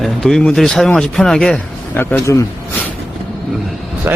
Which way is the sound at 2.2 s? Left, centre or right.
Left.